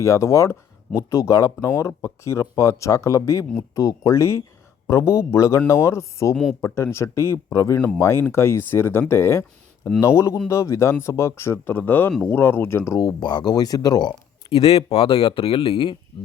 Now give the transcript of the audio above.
ಯಾದವಾಡ್, ಮುತ್ತು ಗಾಳಪ್ಪನವರ್, ಫಕ್ಕೀರಪ್ಪ ಚಾಕಲಬ್ಬಿ, ಮುತ್ತು ಕೊಳ್ಳಿ, ಪ್ರಭು ಬುಳಗಣ್ಣವರ್, ಸೋಮು ಪಟ್ಟಣಶೆಟ್ಟಿ, ಪ್ರವೀಣ್ ಮಾಯಿನಕಾಯಿ ಸೇರಿದಂತೆ ನವಲಗುಂದ ವಿಧಾನಸಭಾ ಕ್ಷೇತ್ರದ ನೂರಾರು ಜನರು ಭಾಗವಹಿಸಿದ್ದರು. ಇದೇ ಪಾದಯಾತ್ರೆಯಲ್ಲಿ.